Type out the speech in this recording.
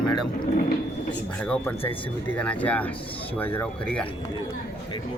Madam, Bhadgaon panchayat समिती गणाच्या शिवाजीराव करिगार.